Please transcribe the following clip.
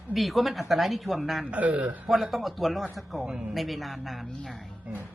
ดีกว่ามันอันตรายในช่วงนั้น เออ เพราะเราต้องเอาตัวรอดซะก่อนในเวลานั้นไง